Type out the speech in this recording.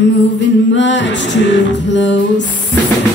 Moving much too close.